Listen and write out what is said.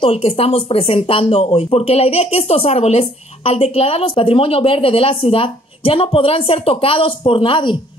El que estamos presentando hoy, porque la idea es que estos árboles, al declararlos patrimonio verde de la ciudad, ya no podrán ser tocados por nadie.